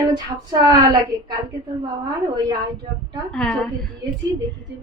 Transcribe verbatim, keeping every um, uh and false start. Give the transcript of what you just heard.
যেন ঝাপসা লাগে। কালকে তোর বাবার ওই আই ড্রপটা হ্যাঁ। চোখে দিয়েছি, দেখি যে।